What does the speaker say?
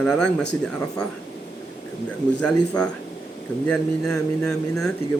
Larang masa di Arafah, kemudian Muzdalifah, kemudian Mina, Mina, Mina, tiga.